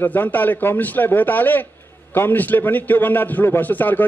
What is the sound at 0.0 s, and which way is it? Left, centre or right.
A man's voice, left.